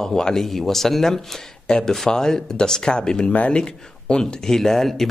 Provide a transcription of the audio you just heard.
Alaihi wasallam, er befahl, dass Ka'b ibn Malik und Hilal ibn